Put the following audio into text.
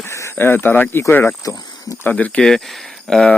তারা কি করে রাখতো, তাদেরকে।